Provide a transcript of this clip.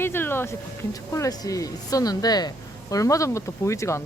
헤이즐넛이 박힌 초콜릿이 있었는데 얼마 전부터 보이지가 않.